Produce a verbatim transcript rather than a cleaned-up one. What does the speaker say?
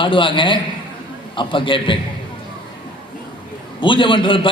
பாடுவாங்க, அப்போ கேட்பேன். பூஜை பண்ணுறப்ப.